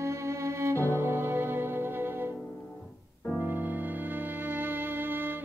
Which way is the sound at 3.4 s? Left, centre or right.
Right.